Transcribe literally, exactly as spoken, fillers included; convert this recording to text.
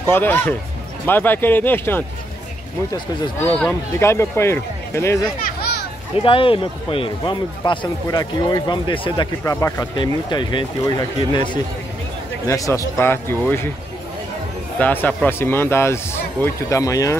Acorda, mas vai querer nesse instante. Muitas coisas boas, vamos. Liga aí, meu companheiro, beleza? Liga aí, meu companheiro. Vamos passando por aqui hoje, vamos descer daqui para baixo. Ó, tem muita gente hoje aqui nesse, nessas partes hoje. Tá se aproximando das oito da manhã.